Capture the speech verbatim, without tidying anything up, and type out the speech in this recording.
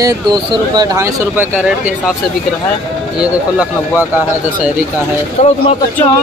दो सौ रुपये ढाई सौ रुपये का रेट के हिसाब से बिक रहा है। ये देखो लखनऊआ का है, दशहरी का है। चलो तुम्हारा कच्चा।